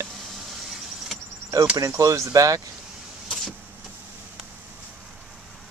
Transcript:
Open and close the back.